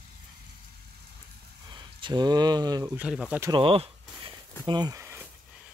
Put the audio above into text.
저 울타리 바깥으로 이거는.